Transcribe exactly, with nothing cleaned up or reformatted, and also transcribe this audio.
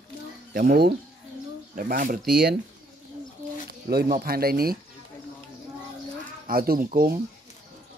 ទាំងមូលដែលបានប្រទានលុយមកផែនដីនេះឲ្យទូបង្គំ។